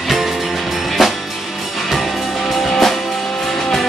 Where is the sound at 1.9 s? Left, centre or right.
Centre.